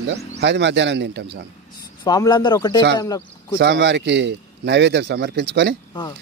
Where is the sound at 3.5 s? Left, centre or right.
Right.